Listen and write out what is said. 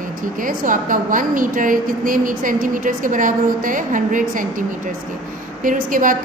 ठीक है। सो आपका 1 मीटर कितने सेंटीमीटर्स के बराबर होता है? 100 सेंटीमीटर्स के। फिर उसके बाद।